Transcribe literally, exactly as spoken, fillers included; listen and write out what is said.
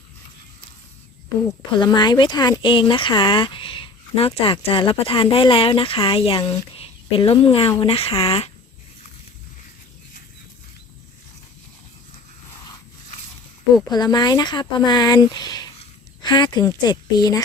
ปลูกผลไม้ไว้ทานเองนะคะ นอกจากจะรับประทานได้แล้วนะคะ ยังเป็นร่มเงานะคะ ปลูกผลไม้นะคะประมาณ ห้าถึงเจ็ด ปีนะ